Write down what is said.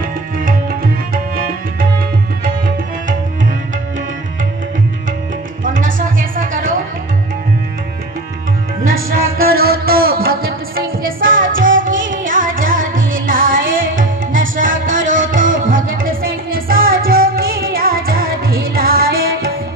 और नशा कैसा करो? नशा करो तो भगत सिंह सा जो की आजादी लाए, नशा करो तो भगत सिंह सा जो की आजादी लाए।